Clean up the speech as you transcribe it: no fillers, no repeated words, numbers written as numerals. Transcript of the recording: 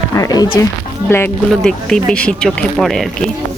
আর এই যে ব্ল্যাকগুলো দেখতেই বেশি চোখে পড়ে আর কি।